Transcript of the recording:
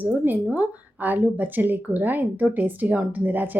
నేను ఆలు బచ్చలి కూర ఎంతో టేస్టీగా ఉంటుంది. ఇలా.